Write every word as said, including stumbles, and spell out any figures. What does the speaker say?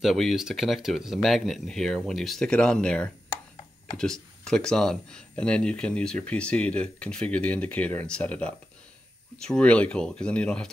that we use to connect to it. There's a magnet in here. When you stick it on there, it just clicks on, and then you can use your P C to configure the indicator and set it up. It's really cool because then you don't have to